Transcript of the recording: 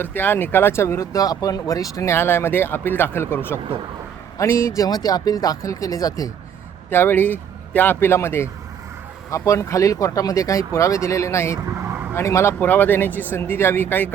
तर त्या निकालाच्या विरुद्ध आपण वरिष्ठ न्यायालयामध्ये अपील दाखल करू शकतो. आणि जेव्हा ते अपील दाखल केले जाते, त्यावेळी त्या अपिलामध्ये आपण खालील कोर्टामध्ये काही पुरावे दिलेले नाहीत आणि मला पुरावा देण्याची संधी द्यावी, काही.